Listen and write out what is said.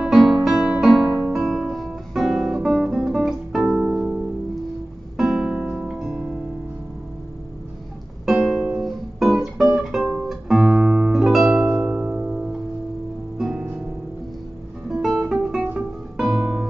(no speech)